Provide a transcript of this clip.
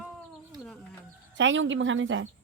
เนาะงาม ใช้ยุงกินบังคับนี่ใช่